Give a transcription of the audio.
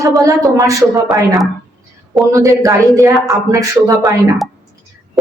বলা তোমার শোভা পায় না, অন্যদের গালি দেয়া আপনার শোভা পায় না।